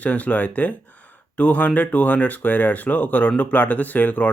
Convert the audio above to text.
డిస్టెన్స్లో అయితే 200 200 స్క్వేర్ యార్డ్స్లో ఒక రెండు ప్లాట్ అయితే సేల్కి రావడం.